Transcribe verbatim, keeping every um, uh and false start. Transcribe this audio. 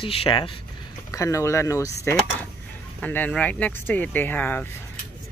Chef canola no stick, and then right next to it they have.